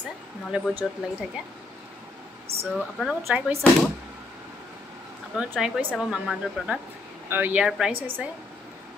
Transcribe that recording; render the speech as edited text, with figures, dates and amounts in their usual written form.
নহ'লে বহুত জোঁট লাগি থাকে। চ' আপোনালোকে ট্ৰাই কৰি চাব, আপোনালোকে ট্ৰাই কৰি চাব মামা আৰ্থৰ প্ৰডাক্ট। আৰু ইয়াৰ প্ৰাইচ হৈছে।